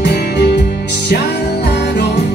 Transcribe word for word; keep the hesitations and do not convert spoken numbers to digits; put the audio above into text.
Shine a light on.